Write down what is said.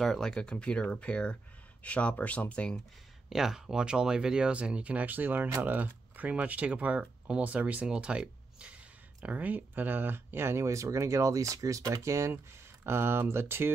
Start like a computer repair shop or something. Yeah, watch all my videos and you can actually learn how to pretty much take apart almost every single type. All right, but yeah, anyways, we're gonna get all these screws back in. The two